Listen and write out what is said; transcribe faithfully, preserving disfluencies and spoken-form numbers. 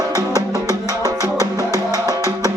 సోదరా.